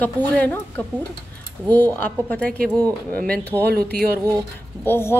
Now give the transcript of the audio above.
कपूर है ना, कपूर, वो आपको पता है कि वो मेंथॉल होती है और वो बहुत।